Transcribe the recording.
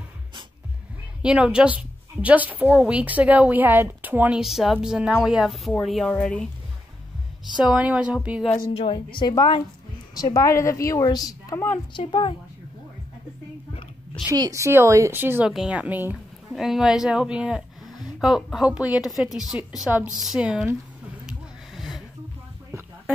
You know, just 4 weeks ago we had 20 subs, and now we have 40 already. So anyways, I hope you guys enjoy. Say bye. Say bye to the viewers. Come on, say bye. She's looking at me. Anyways, I hope we get to 50 subs soon.